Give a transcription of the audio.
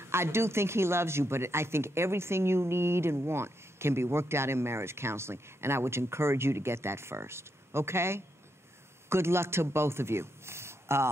I do think he loves you, but I think everything you need and want can be worked out in marriage counseling, and I would encourage you to get that first, okay? Good luck to both of you.